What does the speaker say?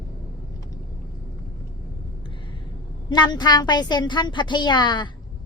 นำทางไปเซ็นทรัลพัทยา